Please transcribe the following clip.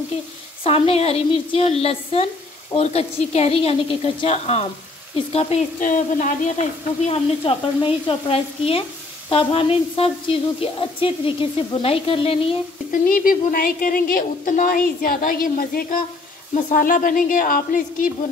के सामने हरी मिर्ची और लहसुन और कच्ची कैरी यानी कि कच्चा आम, इसका पेस्ट बना लिया था। इसको भी हमने चॉपर में ही चॉपराइज किया है। तो अब हमें इन सब चीज़ों की अच्छे तरीके से बुनाई कर लेनी है। जितनी भी बुनाई करेंगे उतना ही ज़्यादा ये मज़े का मसाला बनेंगे। आपने इसकी।